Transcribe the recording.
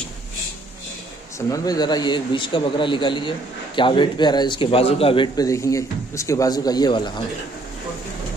सलमान भाई ज़रा ये एक बीच का बकरा निकाल लीजिए, क्या वेट पे आ रहा है, इसके बाजू का वेट पे देखेंगे, उसके बाजू का ये वाला। हाँ।